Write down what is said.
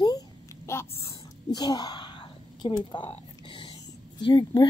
Yes. Yeah. Give me 5. We're